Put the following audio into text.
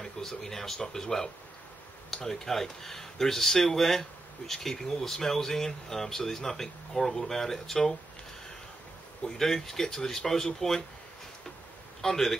Chemicals that we now stock as well. Okay, there is a seal there which is keeping all the smells in, so there's nothing horrible about it at all. What you do is get to the disposal point, undo the